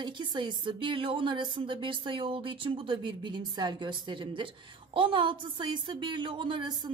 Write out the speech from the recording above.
2 sayısı 1 ile 10 arasında bir sayı olduğu için bu da bir bilimsel gösterimdir. 16 sayısı 1 ile 10 arasında.